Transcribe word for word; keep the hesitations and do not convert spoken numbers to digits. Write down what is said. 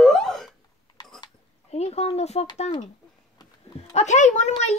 Can you calm the fuck down? Okay, one of my